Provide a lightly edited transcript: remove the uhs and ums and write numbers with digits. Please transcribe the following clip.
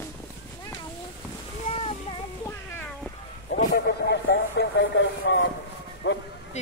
お待たせしました。運転再開します。